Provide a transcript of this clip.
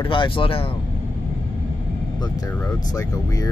45, slow down. Look, their road's like a weird.